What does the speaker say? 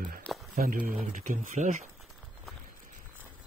Enfin, du camouflage.